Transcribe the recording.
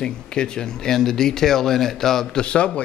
Kitchen and the detail in it. The subway.